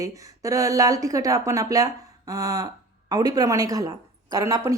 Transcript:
तर लाल तिखट आपण आपल्या आवडीप्रमाणे घाला, कारण आपण.